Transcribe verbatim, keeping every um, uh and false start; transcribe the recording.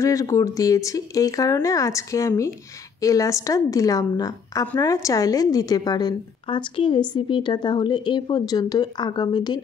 গুড় দিয়েছি, এই কারণে আজকে আমি এলাচটা দিলাম না, আপনারা চাইলে দিতে পারেন। আজকের রেসিপিটা তাহলে এ পর্যন্তই। আগামী দিন।